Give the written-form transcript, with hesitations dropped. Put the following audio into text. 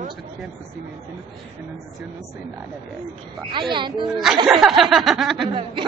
Mucho tiempo, ¿sí me entiendes? Entonces yo no sé nada de Arequipa. Ah, ya, entonces.